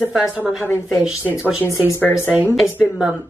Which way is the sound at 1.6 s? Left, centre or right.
Left.